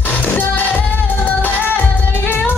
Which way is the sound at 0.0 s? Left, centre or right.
Left.